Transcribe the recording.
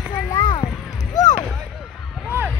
So loud. Whoa!